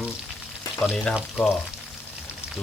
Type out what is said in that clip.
ตอนนี้นะครับก็